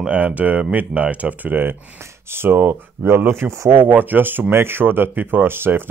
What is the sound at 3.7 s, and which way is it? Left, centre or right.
Speech, right.